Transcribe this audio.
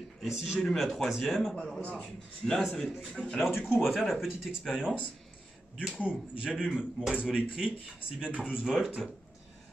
Et si j'allume la troisième, là, ça va être... Alors du coup, on va faire la petite expérience. Du coup, j'allume mon réseau électrique, c'est bien du 12 volts.